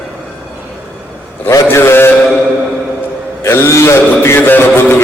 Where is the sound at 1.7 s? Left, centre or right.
Left.